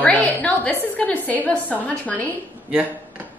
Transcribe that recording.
Great. No, this is going to save us so much money. Yeah.